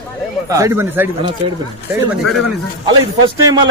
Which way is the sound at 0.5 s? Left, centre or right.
Centre.